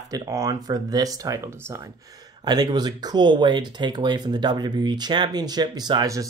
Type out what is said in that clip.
It on for this title design. I think it was a cool way to take away from the WWE Championship besides just